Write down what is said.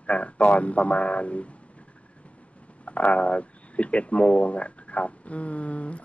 ตอนประมาณ11 โมงอ่ะครับ อืม